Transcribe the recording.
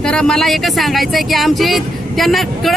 तर मला एकच सांगायचं आहे की आमची त्यांना कळत.